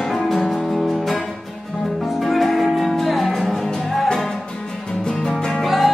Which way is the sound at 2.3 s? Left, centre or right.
Centre.